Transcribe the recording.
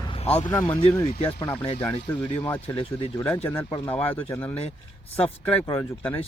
આ ઉપરાંત મંદિરનો ઇતિહાસ પણ આપણે જાણીશું. વિડીયોમાં છેલ્લે સુધી જોડાય. ચેનલ પર નવા આવે તો ચેનલને સબસ્ક્રાઈબ કરવાનું ચૂકતા નહીં.